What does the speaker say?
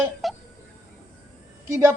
কি ব্যাপার?